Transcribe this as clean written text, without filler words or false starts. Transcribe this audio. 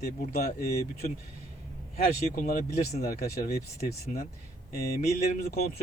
Burada bütün her şeyi kullanabilirsiniz arkadaşlar web sitesinden. Maillerimizi kontrol